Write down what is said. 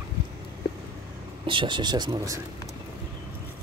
Сейчас, сейчас, сейчас, Маруся.